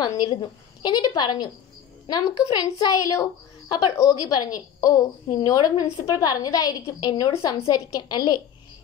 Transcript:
വന്നിരുന്നു. എന്നിട്ട് പറഞ്ഞു, നമുക്ക് ഫ്രണ്ട്സ് ആയാലോ? അപ്പോൾ ഓഗി പറഞ്ഞു, ഓ, നിന്നോട് പ്രിൻസിപ്പൽ പറഞ്ഞതായിരിക്കും എന്നോട് സംസാരിക്കാൻ അല്ലേ?